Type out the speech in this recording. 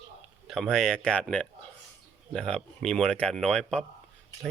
ทำให้อากาศเนี่ย นะครับ มีมวลอากาศน้อยปั๊บ